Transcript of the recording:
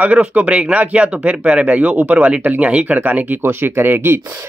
अगर उसको ब्रेक ना किया तो फिर प्यारे भाइयों ऊपर वाली टलियां ही खड़काने की कोशिश करेगी।